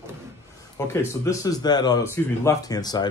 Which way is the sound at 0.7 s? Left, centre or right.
Centre.